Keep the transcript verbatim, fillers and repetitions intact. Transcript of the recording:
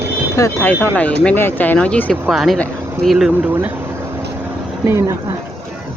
เทิดไทยเท่าไหร่ไม่แน่ใจเนาะยี่สิบกว่านี่แหละ วีลืมดูนะ นี่นะคะ